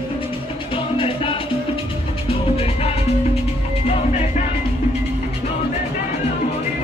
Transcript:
¿Dónde está? ¿Dónde está? ¿Dónde está? ¿Dónde están los?